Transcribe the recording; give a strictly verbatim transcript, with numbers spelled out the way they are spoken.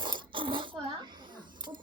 내 거야?